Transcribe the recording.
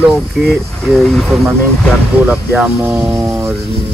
Che informalmente al volo abbiamo